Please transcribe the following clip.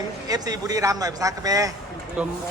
FC บุรีรัมย์หน่อยภาษาเขมร សូម។